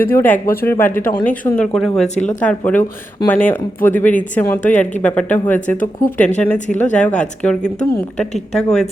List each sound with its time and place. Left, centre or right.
0.1 s a woman's voice: centre
5.5 s speech: left
6.1 s a woman's voice: centre
7.8 s speech: left
8.5 s speech: centre